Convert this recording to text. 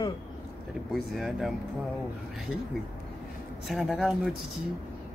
Ndati boys yandamupawo iwe. Saka ndakanoti chi.